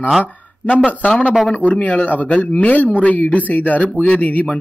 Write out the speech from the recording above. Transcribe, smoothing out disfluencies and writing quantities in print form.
நம்ம சரவணபவன் உரிமையாளர் அவர்கள் மேல்முறையீடு செய்தாரு உயர்நீதிமன்றம்.